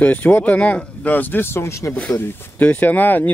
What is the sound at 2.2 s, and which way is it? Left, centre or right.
Speech, left.